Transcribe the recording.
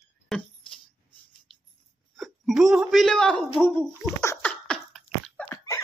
बूबू P ले बाबू, बूबू।